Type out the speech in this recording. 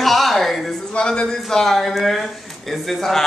Hi, this is one of the designers. Is this how?